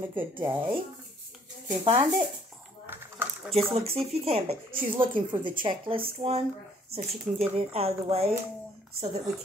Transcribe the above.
A good day. Can you find it? Just look, see if you can. But she's looking for the checklist one so she can get it out of the way so that we can.